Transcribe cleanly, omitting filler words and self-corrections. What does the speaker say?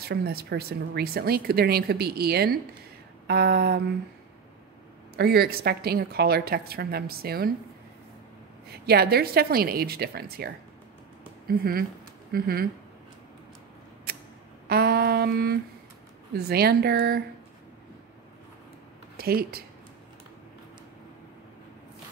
From this person recently. Their name could be Ian. Or you're expecting a call or text from them soon. Yeah, there's definitely an age difference here. Xander. Tate.